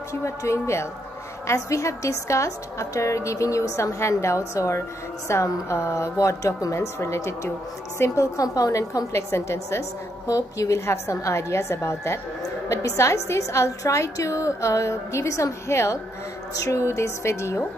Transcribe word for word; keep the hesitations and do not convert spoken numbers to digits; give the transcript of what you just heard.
You are doing well. As we have discussed, after giving you some handouts or some uh, Word documents related to simple, compound and complex sentences, hope you will have some ideas about that. But besides this, I'll try to uh, give you some help through this video.